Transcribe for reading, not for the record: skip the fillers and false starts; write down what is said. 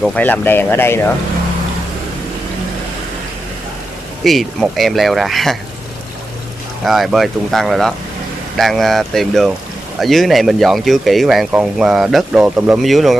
Còn phải làm đèn ở đây nữa. Ý, một em leo ra. Rồi bơi tung tăng rồi đó. Đang tìm đường. Ở dưới này mình dọn chưa kỹ các bạn, còn đất đồ tùm lum ở dưới luôn.